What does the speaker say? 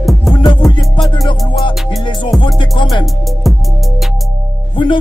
Vous ne vouliez pas de leurs lois, ils les ont votées quand même. Vous ne